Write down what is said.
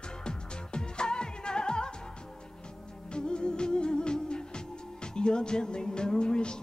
Hey, now. You're gently nourished.